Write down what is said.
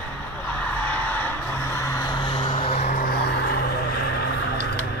(no speech)